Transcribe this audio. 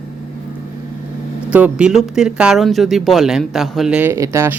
তো বিলুপ্তির কারণ যদি বলেন তাহলে এটা।